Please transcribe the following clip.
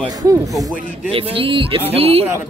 But for what he did, if he